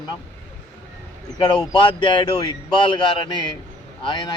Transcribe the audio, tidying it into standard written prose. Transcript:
ఇక్కడ ఉపాధ్యాయుడు ఇక్బాల్ గారని ఆయన.